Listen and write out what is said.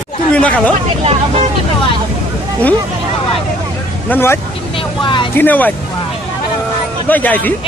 Tur wi naka la? Nan waaj? Ki ne waaj. Looy jaay fii?